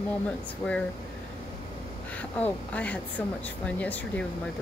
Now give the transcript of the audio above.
Moments where, oh, I had so much fun. Yesterday was my